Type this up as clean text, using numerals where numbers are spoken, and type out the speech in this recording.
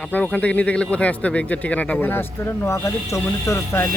আপনার ওখান থেকে নিতে গেলে কোথায় আসতে হবে, এক্সাক্ট ঠিকানাটা বলে দেন। আসতে হলে নোয়াখালী চৌমুহনী চৌরাস্তা।